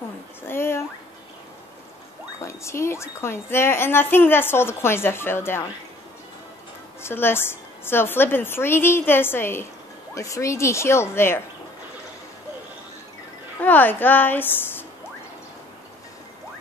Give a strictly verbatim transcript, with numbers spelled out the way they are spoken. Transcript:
Coins there. Coins here, two coins there, and I think that's all the coins that fell down. So let's, so flip in three D, there's a, a three D hill there. Alright guys.